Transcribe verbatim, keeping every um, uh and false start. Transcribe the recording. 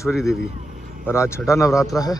देवी। और आज छठा नवरात्रा है।